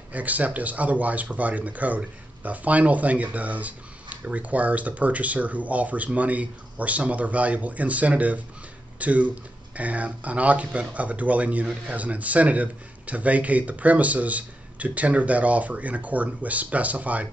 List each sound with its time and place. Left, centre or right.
0.1 s speech: right